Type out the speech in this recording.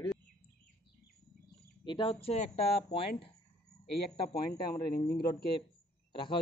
এটা হচ্ছে একটা পয়েন্ট, এই একটা পয়েন্টে আমরা রেঞ্জিং রডকে রাখা।